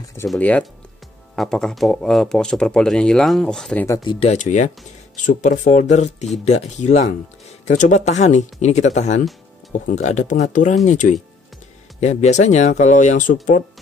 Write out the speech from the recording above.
Kita coba lihat apakah super foldernya hilang. Oh, ternyata tidak cuy ya. Super folder tidak hilang. Kita coba tahan nih. Ini kita tahan. Oh, nggak ada pengaturannya cuy. Ya, biasanya kalau yang support